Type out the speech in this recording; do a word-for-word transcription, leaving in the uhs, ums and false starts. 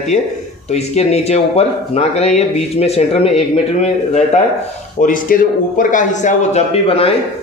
है, तो इसके नीचे ऊपर ना करें, ये बीच में सेंटर में एक मीटर में रहता है। और इसके जो ऊपर का हिस्सा है वो जब भी बनाएं।